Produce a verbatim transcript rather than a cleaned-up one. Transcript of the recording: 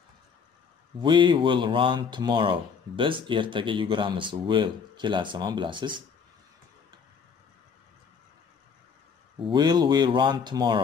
We will run tomorrow. Biz ertaga yuguramiz. Will kelasi zamon, bilasiz. Will we run tomorrow?